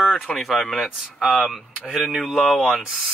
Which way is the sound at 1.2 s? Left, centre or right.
Left.